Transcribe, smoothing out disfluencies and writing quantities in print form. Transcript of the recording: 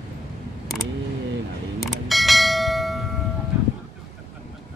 Ih, ngalingin lagi.